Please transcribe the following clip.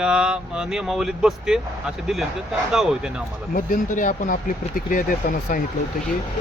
नियमावलीत बसते असे दिलेले, तर त्यांना दावावे त्यांनी आम्हाला. मध्यंतरी आपण आपली प्रतिक्रिया देताना सांगितलं होतं की.